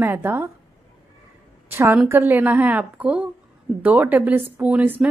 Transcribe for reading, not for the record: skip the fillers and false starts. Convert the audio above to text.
मैदा छान कर लेना है आपको। 2 टेबलस्पून इसमें।